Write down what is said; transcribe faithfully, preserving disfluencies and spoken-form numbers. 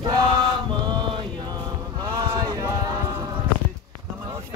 Amanhã raiar.